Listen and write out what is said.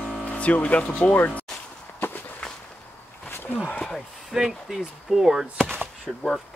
Let's see what we got for boards. I think these boards should work